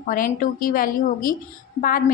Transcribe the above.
और N2 की value होगी बाद में।